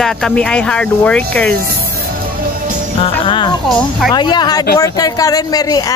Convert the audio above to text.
Kami ay hard workers. Sama mo ako. Oh yeah, hard worker ka rin, Mary.